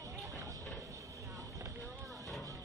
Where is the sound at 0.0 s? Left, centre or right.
Right.